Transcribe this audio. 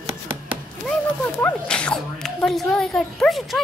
It may look like barbecue, but it's really good. Person, try.